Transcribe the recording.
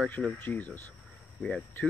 Of Jesus. We had two.